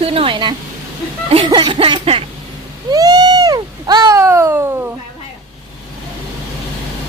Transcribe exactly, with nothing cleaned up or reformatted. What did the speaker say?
คือหน่อยนะ โอ้ ไปไป